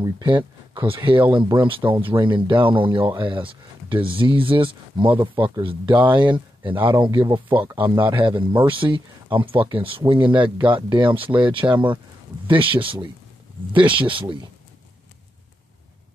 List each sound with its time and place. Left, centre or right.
0.0 s speech: centre